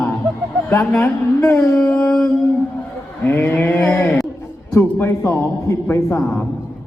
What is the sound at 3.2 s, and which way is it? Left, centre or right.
A man's voice, left.